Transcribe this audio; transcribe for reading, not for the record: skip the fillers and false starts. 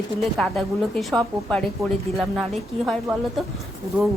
তুলে কাদাগুলোকে সব ওপারে করে দিলাম, নাহলে কি হয় বলো তো, পুরো।